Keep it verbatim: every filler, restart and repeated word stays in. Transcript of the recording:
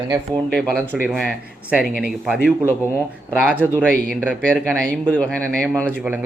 ஃபோன்லேயே பலன் சொல்லிடுவேன். சரிங்க, இன்றைக்கி பதிவுக்குள்ளே போவோம். ராஜதுரை என்ற பேருக்கான ஐம்பது வகையான நேமாலஜி பலன்கள்.